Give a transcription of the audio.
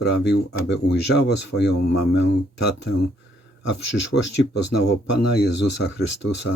Sprawił, aby ujrzało swoją mamę, tatę, a w przyszłości poznało Pana Jezusa Chrystusa.